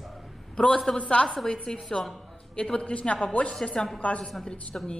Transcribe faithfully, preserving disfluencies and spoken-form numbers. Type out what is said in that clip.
Просто высасывается и все. Это вот клешня побольше, сейчас я вам покажу, смотрите, что в ней.